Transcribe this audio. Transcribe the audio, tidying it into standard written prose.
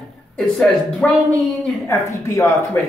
It says bromine, FeBr3.